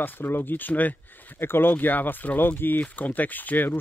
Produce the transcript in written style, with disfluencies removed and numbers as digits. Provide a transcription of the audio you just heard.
Astrologiczny, ekologia w astrologii w kontekście